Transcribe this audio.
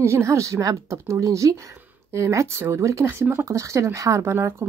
نجي نهار الجمعة بالضبط، نولي نجي مع 9. ولكن أختي ما كنقدرش أختي على المحاربة، أنا راكم.